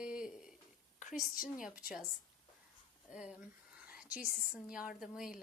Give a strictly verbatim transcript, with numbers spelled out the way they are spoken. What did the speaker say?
Christian yapacağız. E, Jesus'ın yardımıyla.